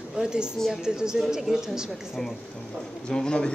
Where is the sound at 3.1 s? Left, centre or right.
Centre.